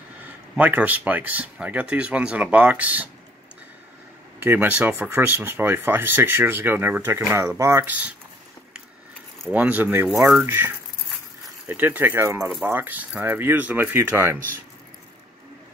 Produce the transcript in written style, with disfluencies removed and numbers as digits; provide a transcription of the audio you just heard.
Microspikes. I got these ones in a box. Gave myself for Christmas probably 5-6 years ago. Never took them out of the box. One's in the large. I did take them out of the box. I have used them a few times.